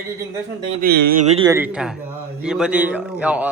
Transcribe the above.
Editing કરશું ને તો એ વિડીયો એડિટ થાય એ બધી.